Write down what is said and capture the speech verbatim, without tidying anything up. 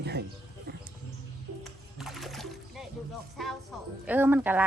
ได้ดูดอกเช้าสอง เออมันก็หลาย.